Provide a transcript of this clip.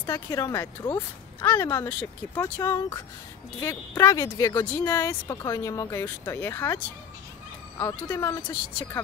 Kilometrów, ale mamy szybki pociąg, prawie 2 godziny, spokojnie mogę już dojechać. O, tutaj mamy coś ciekawego.